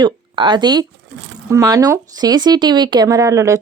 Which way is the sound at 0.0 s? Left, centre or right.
Right.